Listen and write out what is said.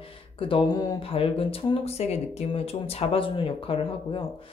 그 너무 밝은 청록색의 느낌을 좀 잡아주는 역할을 하고요.